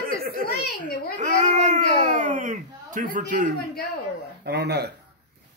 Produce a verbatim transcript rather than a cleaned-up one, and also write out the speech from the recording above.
The sling! Where'd the other one go? Where'd Two for two. the other one go? I don't know.